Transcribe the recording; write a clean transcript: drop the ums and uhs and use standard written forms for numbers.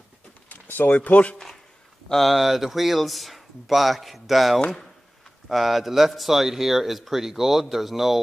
So we put the wheels back down. The left side here is pretty good. There's no